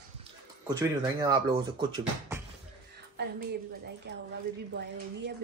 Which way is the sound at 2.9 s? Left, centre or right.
Right.